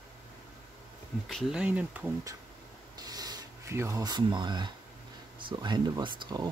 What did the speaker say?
Einen kleinen Punkt. Wir hoffen mal. So, Hände was drauf.